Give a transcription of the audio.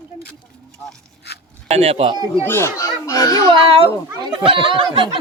Ano po? Wow!